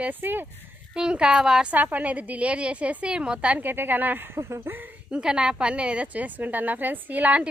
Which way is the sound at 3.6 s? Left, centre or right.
Right.